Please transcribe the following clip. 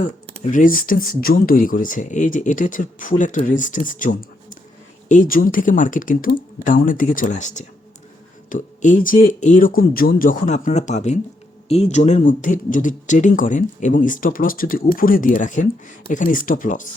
Resistance zone তৈরি করেছে। এই যে এটা হচ্ছে ফুল একটা রেজিস্ট্যান্স জোন। এই জোন থেকে মার্কেট কিন্তু ডাউনের দিকে চলে আসছে। তো এই যে এইরকম জোন যখন আপনারা পাবেন, এই জোনের মধ্যে যদি ট্রেডিং করেন এবং স্টপ লস যদি উপরে দিয়ে রাখেন, এখানে স্টপ লস।